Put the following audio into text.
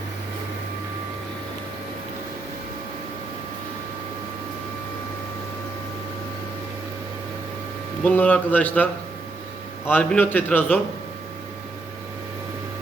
Bunlar arkadaşlar albino tetrazon.